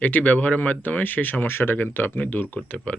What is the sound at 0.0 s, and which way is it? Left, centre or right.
Speech, left.